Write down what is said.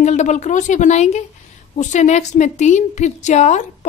Single double crochet बनाएंगे, उससे next में 3, फिर 4,